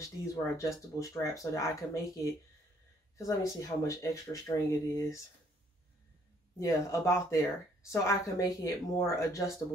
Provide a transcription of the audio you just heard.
These were adjustable straps so that I could make it, because let me see how much extra string it is. Yeah, about there. So I can make it more adjustable.